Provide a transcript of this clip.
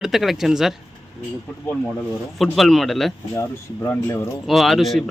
அடுத்த collection sir. இது football model வரும். Football model. இது ஆருஷி பிராண்ட்ல வரும். ஓ, ஆருஷி.